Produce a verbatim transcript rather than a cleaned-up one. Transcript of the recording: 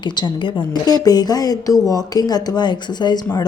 ಕಿಚನ್ಗೆ ಬಂದೆ. ಬೇಗ ಎದ್ದು ವಾಕಿಂಗ್ ಅಥವಾ ಎಕ್ಸಸೈಸ್ ಮಾಡೋ.